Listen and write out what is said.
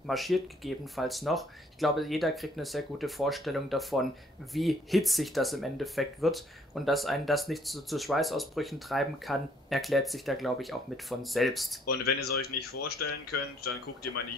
Marschiert gegebenenfalls noch. Ich glaube, jeder kriegt eine sehr gute Vorstellung davon, wie hitzig das im Endeffekt wird und dass einen das nicht zu Schweißausbrüchen treiben kann, erklärt sich da, glaube ich, auch mit von selbst. Und wenn ihr es euch nicht vorstellen könnt, dann guckt ihr meine